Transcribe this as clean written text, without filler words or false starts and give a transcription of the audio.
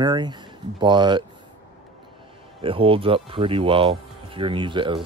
But it holds up pretty well if you're gonna use it as a